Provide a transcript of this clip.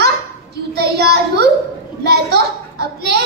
क्यों तैयार हूँ? मैं तो अपने।